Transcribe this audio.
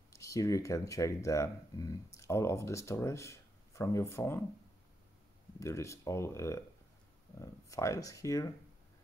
Here you can check the all of the storage from your phone. There is all files here.